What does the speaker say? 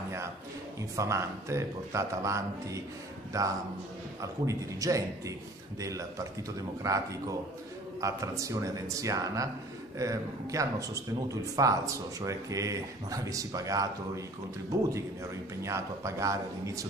Infamante portata avanti da alcuni dirigenti del Partito Democratico a trazione renziana, che hanno sostenuto il falso, cioè che non avessi pagato i contributi che mi ero impegnato a pagare all'inizio.